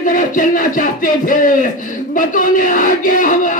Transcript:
तरफ चलना चाहते थे, बतों ने आके हम।